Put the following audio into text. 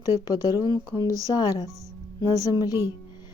Подарунком зараз, на землі.